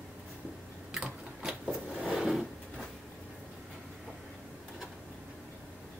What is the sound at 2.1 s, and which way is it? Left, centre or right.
Drawer open or close, centre.